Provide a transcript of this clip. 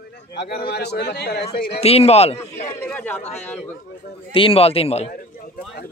अगर हमारे शोएब अख्तर ऐसे ही रहे। 3 ball, 3 ball, 3 ball.